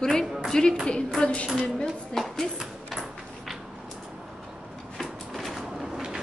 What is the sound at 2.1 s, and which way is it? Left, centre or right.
Speech, centre.